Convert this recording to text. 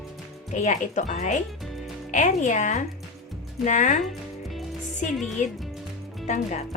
Kaya ito ay area ng silid tanggapan.